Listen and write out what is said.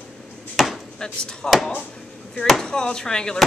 That's tall, very tall triangular.